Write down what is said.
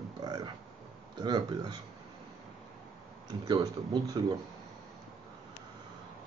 Päivä. Tänään pitäisi käydä mutsilla.